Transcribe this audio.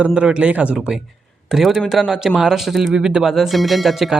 दर भेटला 1000 रुपये. तर हे होते मित्रांनो आजचे महाराष्ट्रातील विविध बाजार समित्यांचे आजचे.